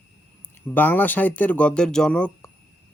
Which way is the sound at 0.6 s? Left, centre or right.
Centre.